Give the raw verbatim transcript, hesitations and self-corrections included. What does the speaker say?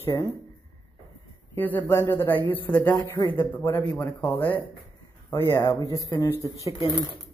Here's a blender that I use for the daiquiri, the whatever you want to call it. Oh yeah, we just finished the chicken.